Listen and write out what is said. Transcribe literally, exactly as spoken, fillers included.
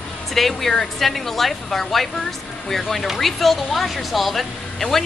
Today we are extending the life of our wipers. We are going to refill the washer solvent, and when